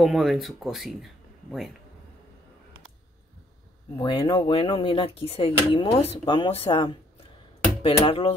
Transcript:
Cómodo en su cocina. Bueno, mira, aquí seguimos. Vamos a pelar los